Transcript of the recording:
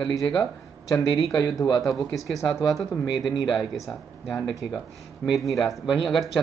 लीजिएगा, चंदेरी का युद्ध हुआ था वो किसके साथ हुआ था? तो मेदिनी राय के साथ, ध्यान रखिएगा, मेदिनी राय। वहीं अगर